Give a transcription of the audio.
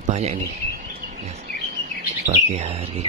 Banyak ini ya, di pagi hari.